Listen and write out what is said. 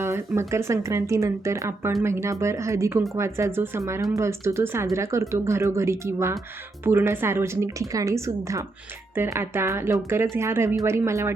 मकर संक्रांतीनंतर आपण महिनाभर हळदी कुंकवाचा जो समारंभ असतो तो साजरा करतो घरोघरी किंवा पूर्ण सार्वजनिक ठिकाणीसुद्धा. तर आता लवकरच ह्या रविवारी मला वाटतं.